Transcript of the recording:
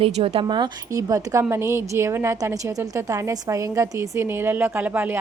జ్యోతమ్మ, ఈ బతుకమ్మని జీవన తన చేతులతో తానే స్వయంగా తీసి నీళ్ళల్లో కలపాలి.